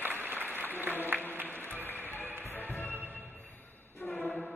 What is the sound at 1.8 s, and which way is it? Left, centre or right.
Music, left.